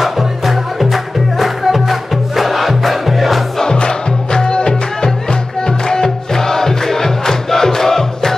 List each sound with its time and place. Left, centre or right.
0.0 s music: centre
3.7 s music: left